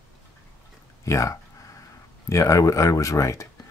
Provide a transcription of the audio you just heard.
Yeah, I was right.